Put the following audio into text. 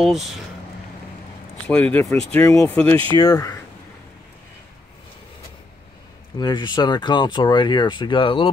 Slightly different steering wheel for this year. And there's your center console right here. So you got a little